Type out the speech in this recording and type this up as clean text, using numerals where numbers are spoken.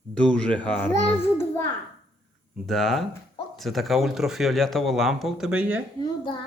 Дуже гарно. Зразу два. Да? Це така ультрафіолетова лампа у тебе є? Ну да.